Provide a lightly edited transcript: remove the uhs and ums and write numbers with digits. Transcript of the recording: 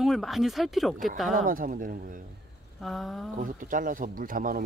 많이 살 필요 없겠다. 하나만 사면 되는 거예요. 아. 거기서 또 잘라서 물 담아놓으면.